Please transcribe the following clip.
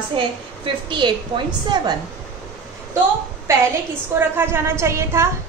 है 58.7। तो पहले किसको रखा जाना चाहिए था?